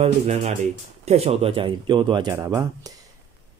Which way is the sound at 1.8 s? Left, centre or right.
Right.